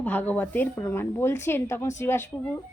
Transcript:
ভাগবতের প্রমাণ বলছেন। তখন শ্রীবাসপ্রভু।